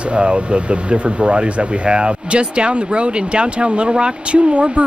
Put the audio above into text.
The different varieties that we have. Just down the road in downtown Little Rock, two more